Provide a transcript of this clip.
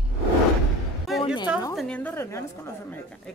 Yo estaba teniendo reuniones con los americanos.